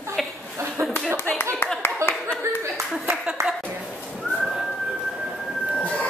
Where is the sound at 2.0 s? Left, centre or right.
Right.